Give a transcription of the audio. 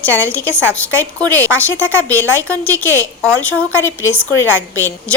চ্যানেলটিকে সাবস্ক্রাইব করে পাশে থাকা বেল আইকনটিকে অল সহকারে প্রেস করে রাখবেন।